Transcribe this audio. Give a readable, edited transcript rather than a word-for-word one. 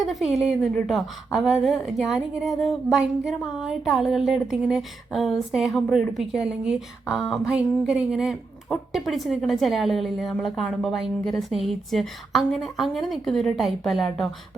അത് ഫീൽ ചെയ്യുന്നുണ്ട് കേട്ടോ. അപ്പോൾ അത് ഞാനിങ്ങനെ അത് ഭയങ്കരമായിട്ട് ആളുകളുടെ അടുത്ത് ഇങ്ങനെ സ്നേഹം പ്രകടിപ്പിക്കുക, അല്ലെങ്കിൽ ഭയങ്കര ഇങ്ങനെ ഒട്ടിപ്പിടിച്ച് നിൽക്കുന്ന ചില ആളുകളില്ലേ, നമ്മളെ കാണുമ്പോൾ ഭയങ്കര സ്നേഹിച്ച് അങ്ങനെ അങ്ങനെ നിൽക്കുന്നൊരു ടൈപ്പല്ല കേട്ടോ.